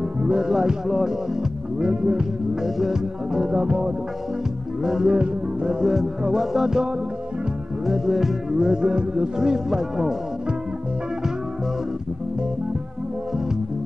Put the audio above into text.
Red like blood. Red, red, red, red, I said I'm mud. Red, red, red, red, what a done. Red, red, red, red, you sweet like mud.